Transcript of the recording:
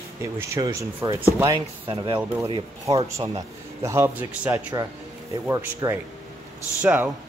It was chosen for its length and availability of parts on the hubs, etc. It works great. So